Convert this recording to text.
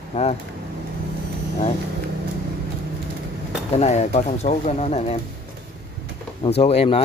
Ha. Đấy. Cái này coi thông số của nó nè anh em, thông số của em nó.